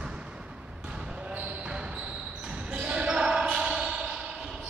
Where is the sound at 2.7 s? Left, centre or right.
Right.